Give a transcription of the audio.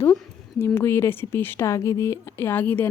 ನಿಮಗೂ ಈ ರೆಸಿಪಿ ಇಷ್ಟ ಆಗಿದೆ.